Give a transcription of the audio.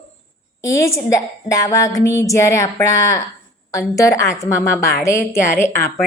એ જ દાવાગ્નિ જ્યારે આપણા અંતર આત્મામાં બાળે ત્યારે આપણે.